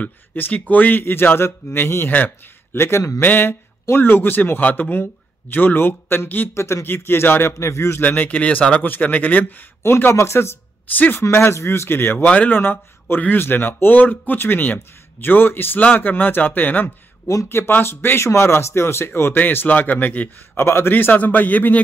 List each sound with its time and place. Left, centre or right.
0.5 s speech: left
3.2 s speech: left
6.2 s speech: left
6.5 s speech: left
7.5 s a man's voice: left
8.2 s speech: left
9.8 s speech: left
10.1 s speech: left
17.5 s speech: left
20.5 s speech: left
20.9 s speech: left